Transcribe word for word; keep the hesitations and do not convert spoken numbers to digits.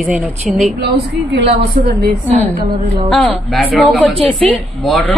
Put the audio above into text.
Design వచ్చింది. Blouse కి ఇలా వస్తుందండి కలర్ ఇలా. స్మోక్ వచ్చేసి. బార్డర్.